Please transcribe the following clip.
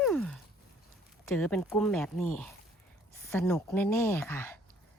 เจอเป็นกลุ่มแบบนี้ สนุกแน่ๆค่ะ